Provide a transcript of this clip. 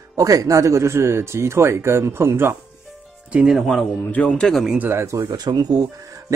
OK，那这个就是击退跟碰撞。今天的话呢，我们就用这个名字来做一个称呼。